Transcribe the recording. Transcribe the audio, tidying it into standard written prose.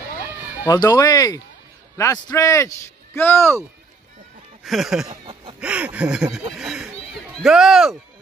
All the way. Last stretch. Go! Go!